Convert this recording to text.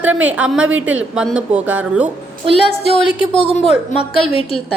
മാത്രമേ അമ്മ വീട്ടിൽ വന്നു പോകാറുള്ളൂ. ഉല്ലാസ് ജോലിക്ക് പോകുമ്പോൾ മക്കൾ വീട്ടിൽ.